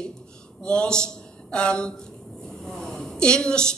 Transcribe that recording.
Was in the